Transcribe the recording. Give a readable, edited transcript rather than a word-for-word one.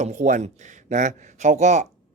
มควรนะเขาก็